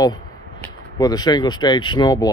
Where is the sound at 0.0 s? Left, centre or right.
Centre.